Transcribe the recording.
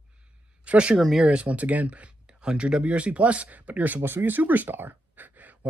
Especially Ramirez, once again, 100 WRC plus, but you're supposed to be a superstar.